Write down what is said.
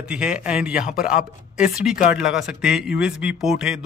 है। एंड यहाँ पर आप SD card लगा सकते हैं, USB port है।